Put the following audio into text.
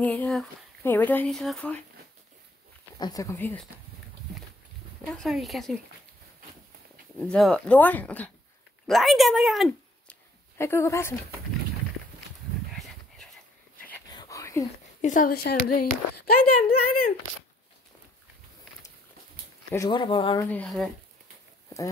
Wait, what do I need to look for? I'm so confused. No, sorry, you can't see me. The water, okay. Blind him again! I could go past him. Oh my goodness, you saw the shadow, didn't you? Blind him, blind him! There's a water bottle, I don't need to have it.